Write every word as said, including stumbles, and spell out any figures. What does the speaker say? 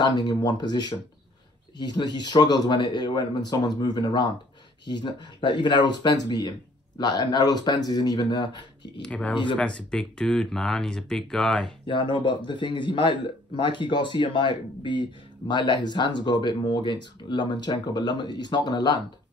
Standing in one position. He's he struggles when it when, when someone's moving around. He's not, like even Errol Spence beat him. Like, and Errol Spence isn't even uh, he, yeah, but Errol Spence is a big dude, man. He's a big guy. Yeah, I know, but the thing is, he might Mikey Garcia might be might let his hands go a bit more against Lomachenko, but Lom, he's not gonna land.